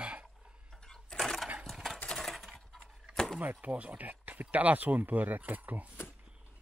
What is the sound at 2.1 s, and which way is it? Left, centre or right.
Coin, centre.